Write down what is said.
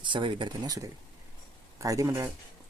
सवय विद्यार्थ्यांनी असू द्यावी. कायदेमंडळात.